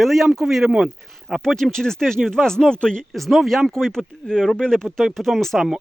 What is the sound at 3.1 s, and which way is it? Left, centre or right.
Speech, centre.